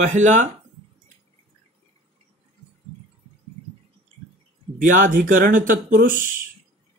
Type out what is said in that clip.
पहला व्याधिकरण तत्पुरुष।